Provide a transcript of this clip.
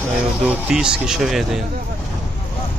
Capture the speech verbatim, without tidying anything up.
یو دو تیس کې شوی دی.